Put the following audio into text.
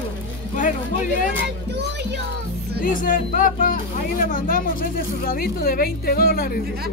Bueno, muy bien. El tuyo. Dice el papa, ahí le mandamos ese su rabito de $20.